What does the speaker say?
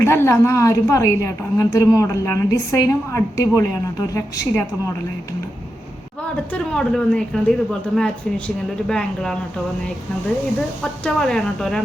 അല്ലാന്ന് ആരും പറയില്ല കേട്ടോ. അങ്ങനത്തെ ഒരു മോഡലാണ്. ഡിസൈനും അടിപൊളിയാണ് കേട്ടോ. ഒരു രക്ഷയില്ലാത്ത മോഡലായിട്ടുണ്ട്. അപ്പോൾ അടുത്തൊരു മോഡൽ വന്നേക്കുന്നത് ഇതുപോലത്തെ മാറ്റ് ഫിനിഷിങ്ങിന്റെ ഒരു ബാങ്കിളാണ് കേട്ടോ വന്നേക്കുന്നത്. ഇത് ഒറ്റ വളയാണ് കേട്ടോ.